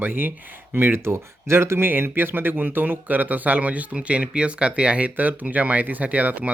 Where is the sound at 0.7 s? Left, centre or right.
Right.